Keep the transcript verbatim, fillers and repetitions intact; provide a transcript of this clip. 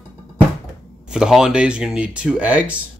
For the hollandaise, you're gonna need two eggs.